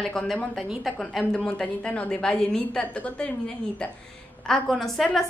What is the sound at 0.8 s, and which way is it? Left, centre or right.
Speech, centre.